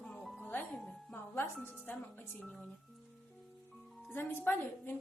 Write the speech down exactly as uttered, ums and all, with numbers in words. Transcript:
Колегіумі мав власну систему оцінювання. Замість балів він.